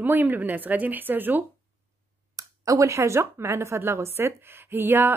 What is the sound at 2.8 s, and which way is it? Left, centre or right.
Speech, right.